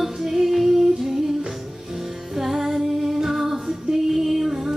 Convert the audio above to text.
Daydreams, fighting off the demons.